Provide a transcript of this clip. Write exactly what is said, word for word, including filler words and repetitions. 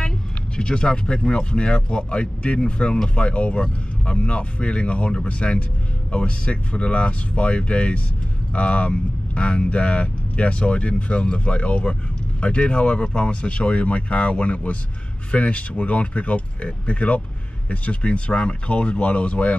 She's just after picking me up from the airport. I didn't film the flight over. I'm not feeling a hundred percent. I was sick for the last five days. Um, and uh, yeah, so I didn't film the flight over. I did, however, promise to show you my car when it was finished. We're going to pick up pick it up. It's just been ceramic coated while I was away.